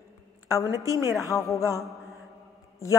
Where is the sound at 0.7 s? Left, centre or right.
Centre.